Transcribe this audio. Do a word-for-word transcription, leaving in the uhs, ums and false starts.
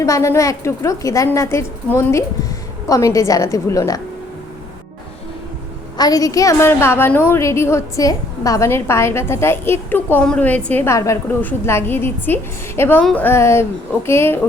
বানানো এক টুকরো কেদারনাথের মন্দির? কমেন্টে জানাতে ভুলো না। আর এদিকে আমার বাবানও রেডি হচ্ছে। বাবানের পায়ের ব্যথাটা একটু কম রয়েছে, বারবার করে ওষুধ লাগিয়ে দিচ্ছি এবং ওকে।